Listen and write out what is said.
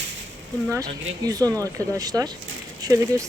Bunlar 110 arkadaşlar. Şöyle göstereyim.